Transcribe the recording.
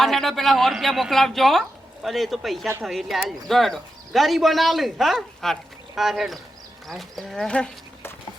હા, હેડો, પેલા 100 રૂપિયા મોકલાવજો હો. અરે, એ તો પૈસા થાય એટલે આલ્યો. જો હેડો. ગરીબો ના આલે, હા. હા. હા, હેડો.